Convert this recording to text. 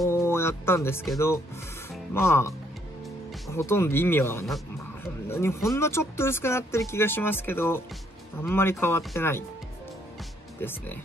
やったんですけど、まあ、ほとんど意味はな、まあ、ほんのちょっと薄くなってる気がしますけど、あんまり変わってないですね。